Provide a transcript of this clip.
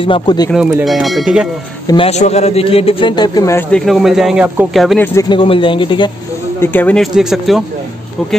में आपको देखने को मिलेगा यहाँ पे, ठीक है। ये मैश वगैरह देख लीजिए, डिफरेंट टाइप के मैश देखने को मिल जाएंगे आपको, कैबिनेट्स देखने को मिल जाएंगे, ठीक है। ये कैबिनेट्स देख सकते हो, ओके।